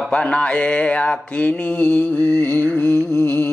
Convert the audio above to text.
Panai kini.